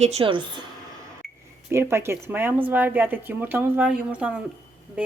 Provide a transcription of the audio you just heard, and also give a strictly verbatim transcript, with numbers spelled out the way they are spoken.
Geçiyoruz. Bir paket mayamız var, bir adet yumurtamız var. Yumurtanın